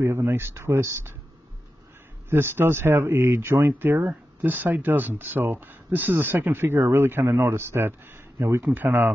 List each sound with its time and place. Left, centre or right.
0.0 s speech: right
2.2 s speech: right